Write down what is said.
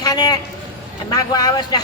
ખાને માગવા આવે છે.